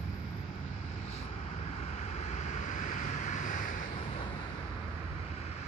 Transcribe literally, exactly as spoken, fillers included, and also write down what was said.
(no speech)